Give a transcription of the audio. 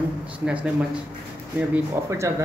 Nestle मंच में अभी एक ऑफ़र चल रहा है।